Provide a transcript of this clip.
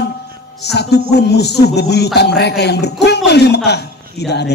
Satupun musuh bebuyutan mereka yang berkumpul di Mekah tidak ada.